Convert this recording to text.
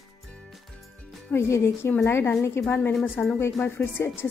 और ये देखिए, मलाई डालने के बाद मैंने मसालों को एक बार फिर से अच्छे